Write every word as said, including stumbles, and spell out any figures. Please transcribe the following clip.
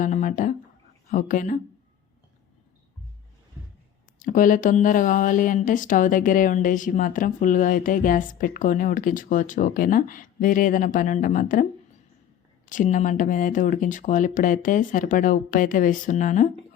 అనమాట. ఓకేనా? ఒకవేళ తొందర కావాలి అంటే స్టవ్ దగ్గరే ఉండేసి మాత్రం ఫుల్గా అయితే గ్యాస్ పెట్టుకొని ఉడికించుకోవచ్చు. ఓకేనా? వేరే ఏదైనా పని ఉంటే మాత్రం చిన్న మంట మీద అయితే ఉడికించుకోవాలి. ఇప్పుడైతే సరిపడా ఉప్పు అయితే వేస్తున్నాను.